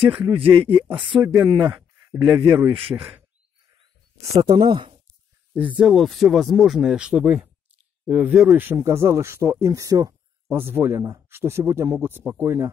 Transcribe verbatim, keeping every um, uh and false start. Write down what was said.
Всех людей и особенно для верующих. Сатана сделал все возможное, чтобы верующим казалось, что им все позволено, что сегодня могут спокойно.